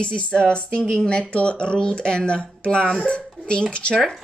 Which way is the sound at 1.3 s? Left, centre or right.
Left.